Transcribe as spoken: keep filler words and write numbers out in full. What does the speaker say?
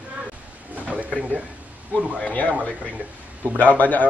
Mulai kering dia. Waduh, airnya mulai kering deh. Tuh, padahal banyak.